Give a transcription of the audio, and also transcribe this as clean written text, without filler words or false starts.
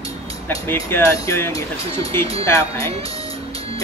Đặc biệt chơi nghệ thuật Suzuki chúng ta phải.